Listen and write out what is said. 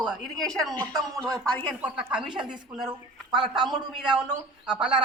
Irrigation మొత్తం 15 కోట్ల commission తీసుకున్నారు. వాళ్ళ తమ్ముడు మీద పల్లా.